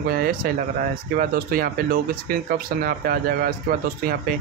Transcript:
ये सही लग रहा है। इसके बाद दोस्तों यहाँ पे लॉक स्क्रीन का ऑप्शन यहाँ पे आ जाएगा। इसके बाद दोस्तों यहाँ पे।